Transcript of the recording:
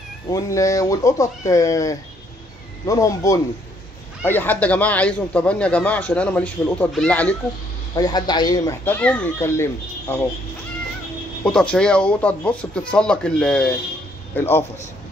والقطط لونهم بني. اي حد يا جماعة عايزهم تبني يا جماعة، عشان أنا ماليش في القطط بالله عليكم، اي حد محتاجهم يكلمني اهو. قطط شقيقه وقطط بص بتتسلق القفص.